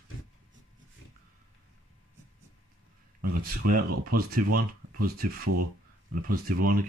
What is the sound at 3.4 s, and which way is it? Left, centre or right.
Speech, right.